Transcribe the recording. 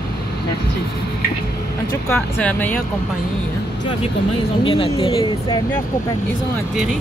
Merci. En tout cas, c'est la meilleure compagnie. Hein. Tu as vu comment ils ont bien atterri? C'est la meilleure compagnie. Ils ont atterri.